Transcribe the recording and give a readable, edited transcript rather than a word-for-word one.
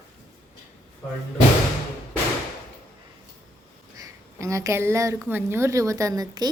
ഞങ്ങൾക്ക് എല്ലാവർക്കും 500 രൂപ തന്നിക്ക്.